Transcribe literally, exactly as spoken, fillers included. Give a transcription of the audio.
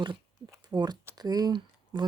Порти.